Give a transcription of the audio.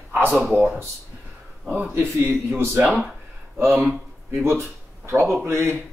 Other waters. If we use them, we would probably